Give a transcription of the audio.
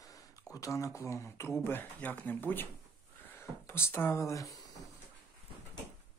Кута наклону. Труби як-небудь поставили.